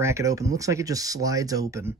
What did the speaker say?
Crack it open. Looks like it just slides open.